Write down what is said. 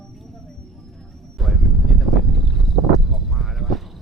สวยมันนี่ทำไม ออกมาแล้ววะ